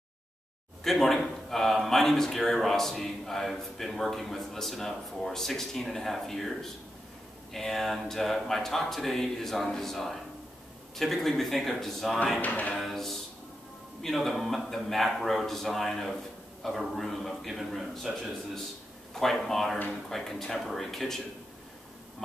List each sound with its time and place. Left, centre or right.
0.8 s a man's voice: centre
12.4 s speech: left
12.7 s music: centre
14.0 s a man's voice: centre